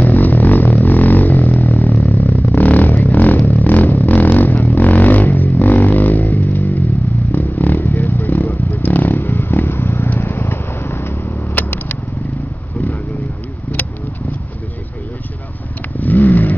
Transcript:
Gas brake, clutch brake, sometimes you only gotta use the brake for real. That bitch just stay up.